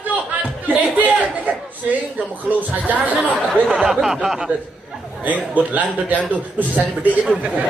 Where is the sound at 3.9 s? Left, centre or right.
Centre.